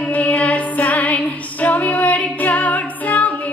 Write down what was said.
Me a sign, show me where to go, tell me.